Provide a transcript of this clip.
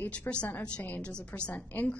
Each percent of change is a percent increase.